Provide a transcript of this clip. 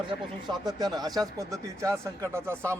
वर्षापासून सातत्यानं अशाच पद्धतीच्या संकटाचा सामना.